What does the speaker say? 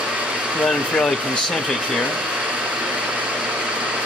Running fairly concentric here.